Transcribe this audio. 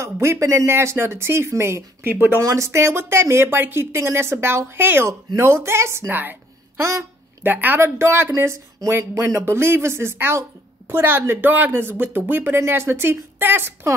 Weeping and gnashing of the teeth mean? People don't understand what that means. Everybody keep thinking that's about hell. No, that's not. Huh? The outer darkness, when the believers is out, put out in the darkness with the weeping and gnashing of teeth, that's